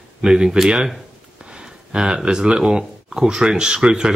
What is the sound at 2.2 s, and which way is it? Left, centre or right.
Speech, right.